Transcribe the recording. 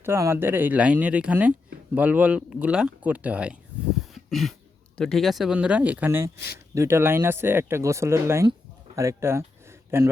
আমাদের এই লাইনের এখানে বলবলগুলা করতে হয়। তো ঠিক আছে বন্ধুরা, এখানে দুইটা লাইন আছে, একটা গোসলের লাইন আর একটা।